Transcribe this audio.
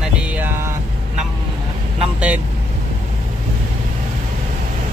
Nay đi 5 tên.